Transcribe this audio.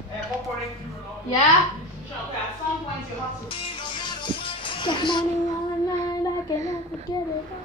Yeah? At some point you have to. Got money on my mind, I cannot forget it.